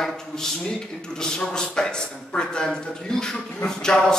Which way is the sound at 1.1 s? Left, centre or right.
Centre.